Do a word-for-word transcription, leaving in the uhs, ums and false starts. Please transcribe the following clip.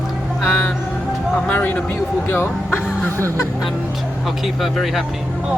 And I'm marrying a beautiful girl, and I'll keep her very happy.